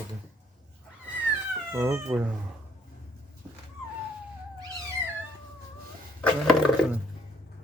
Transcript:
Hop, bu yana.